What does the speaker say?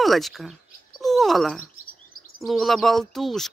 Лолочка, Лола, Лола-болтушка.